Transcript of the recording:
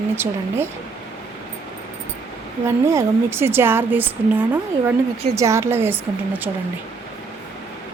చూడండి, ఇవన్నీ mixie jar తీసుకున్నాను. ఇవన్నీ మిక్సీ జార్లో వేసుకుంటున్నా చూడండి.